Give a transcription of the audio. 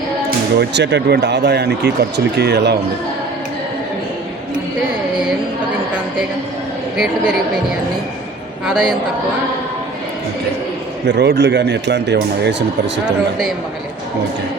మీకు వచ్చేటటువంటి ఆదాయానికి ఖర్చులకి ఎలా ఉంది? అంటే ఏముంటుంది, ఇంకా అంతేగా, రేట్లు పెరిగిపోయినాయి అన్నీ, ఆదాయం తక్కువ. ఓకే. మీరు రోడ్లు కానీ ఎట్లాంటివి ఏమన్నా వేసిన పరిస్థితి ఉందా? రోడ్లు ఏం బాగాలేదు. ఓకే.